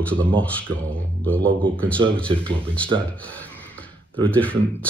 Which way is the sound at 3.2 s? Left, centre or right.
Centre.